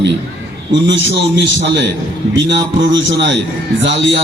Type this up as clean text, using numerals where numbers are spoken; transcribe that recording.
1919 সালে বিনা প্ররোচনায় জালিয়া।